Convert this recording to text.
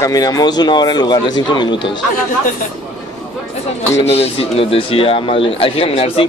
Caminamos una hora en lugar de 5 minutos. Nos decía Madeleine, hay que caminar 5.